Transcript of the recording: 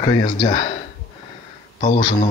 Конец дня положенного.